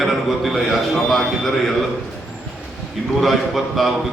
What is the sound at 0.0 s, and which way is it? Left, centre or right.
A man's voice, centre.